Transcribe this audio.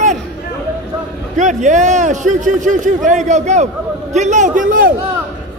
Good, yeah. Shoot, shoot, shoot, shoot. There you go, go. Get low, get low.